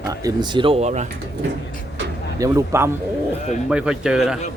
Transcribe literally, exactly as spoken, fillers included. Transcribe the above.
อ่ะ M ศูนย์ ครับนะ เดี๋ยวมาดูปั๊ม โอ้ ผมไม่ค่อยเจอนะ